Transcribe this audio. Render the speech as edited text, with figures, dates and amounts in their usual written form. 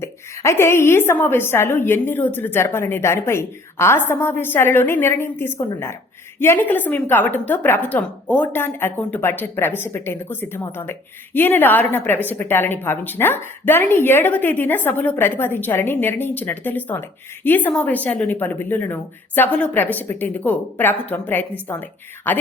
అయితే ఈ సమావేశాలు ఎన్ని రోజులు జరపాలనే దానిపై ఆ సమావేశాలలోనే నిర్ణయం తీసుకోనున్నారు. ఎన్నికల సమయం కావడంతో ప్రభుత్వం vote on account budget ప్రవేశపెట్టేందుకు సిద్దమవుతోంది. ఈ నెల 6న ప్రవేశపెట్టాలని భావించినా దానిని 7వ తేదీన సభలో ప్రతిపాదించాలని నిర్ణయించినట్టు తెలుస్తోంది. ఈ సమావేశాల్లోని పలు బిల్లులను సభలో ప్రవేశపెట్టేందుకు ప్రభుత్వం ప్రయత్నిస్తోంది. అదే.